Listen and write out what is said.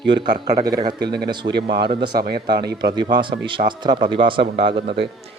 ഈ ഒരു കർക്കടക ഗ്രഹത്തിൽ നിന്നിങ്ങനെ സൂര്യൻ മാറുന്ന സമയത്താണ് ഈ പ്രതിഭാസം, ഈ ശാസ്ത്ര പ്രതിഭാസം ഉണ്ടാകുന്നത്.